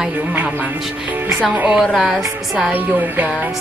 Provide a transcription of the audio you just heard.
Yung mga mams. Isang oras sa yoga.